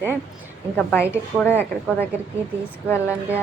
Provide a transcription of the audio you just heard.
ఇంకా బయటికి కూడా ఎక్కడికో దగ్గరికి తీసుకువెళ్ళండి.